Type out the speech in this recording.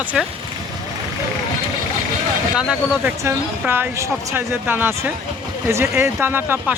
আছে। দানাগুলো দেখছেন প্রায় সব সাইজের দানা আছে। এই যে এই দানাটা।